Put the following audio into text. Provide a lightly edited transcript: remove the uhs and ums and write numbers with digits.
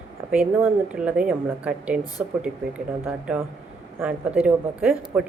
അപ്പോൾ ഇന്ന് വന്നിട്ടുള്ളത് നമ്മൾ കർട്ടൻസ് പൊടിപ്പിക്കണതാട്ടോ. 40 രൂപക്ക്.